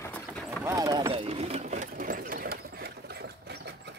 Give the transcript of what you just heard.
Tá varado aí.